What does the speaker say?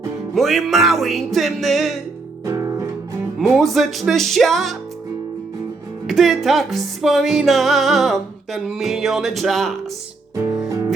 Mój mały, intymny, muzyczny świat. Gdy tak wspominam ten miniony czas.